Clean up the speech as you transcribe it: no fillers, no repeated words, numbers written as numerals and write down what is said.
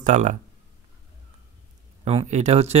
তালা। এবং এটা হচ্ছে।